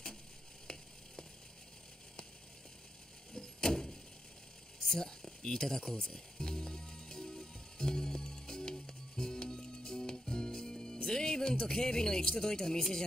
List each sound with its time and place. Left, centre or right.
3.3 s door: centre
4.8 s speech: centre
6.1 s music: left